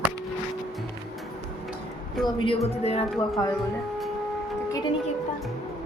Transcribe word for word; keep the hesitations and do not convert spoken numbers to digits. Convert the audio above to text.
Tuya video করতে দেবে না, তুয়া খাবে বলে। তো কেটে নি কেকটা।